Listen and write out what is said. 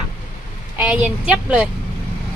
แอร์เย็นเจี๊ยบเลย